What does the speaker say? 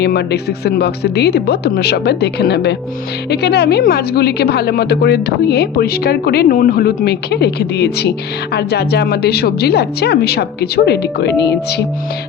আমার ডেসক্রিপশন বক্সে দিয়ে দেবো, তোমরা সবাই দেখে নেবে। এখানে আমি মাছগুলিকে ভালো মতো করে ধুয়ে পরিষ্কার করে নুন হলুদ মেখে রেখে দিয়েছি। আর যা যা আমাদের সবজি লাগছে আমি সব কিছু রেডি করে নিয়েছি।